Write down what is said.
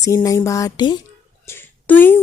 စေနိုင်ပါတယ်။သွေး